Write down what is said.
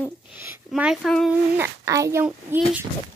My phone, I don't use it.